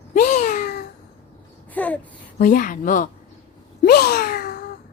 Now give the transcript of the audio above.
แมว บ่ย่านบ่ แมว